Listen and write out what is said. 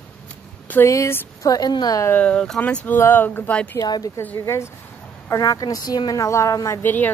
Please put in the comments below goodbye PR, because you guys are not going to see him in a lot of my videos.